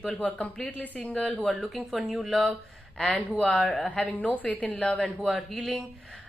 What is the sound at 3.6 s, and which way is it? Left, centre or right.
A woman's voice, left.